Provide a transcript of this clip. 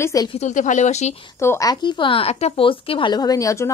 Selfie তুলতে ভালোবাসি, তো একই একটা পোজকে ভালোভাবে নেওয়ার জন্য।